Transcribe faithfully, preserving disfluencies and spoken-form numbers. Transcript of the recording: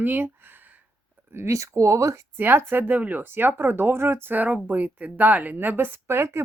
Військових, я це дивлюсь. Я продовжую це робити. Далі, небезпеки.